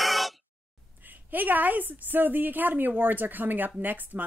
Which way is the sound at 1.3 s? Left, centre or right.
Right.